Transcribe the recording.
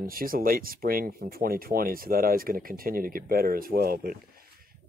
She's a late spring from 2020, so that eye's going to continue to get better as well. But